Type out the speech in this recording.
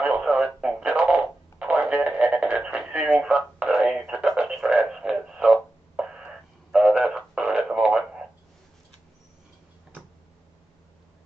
Bill plugged in and it's receiving fine. I need to transmit, so that's good at the moment.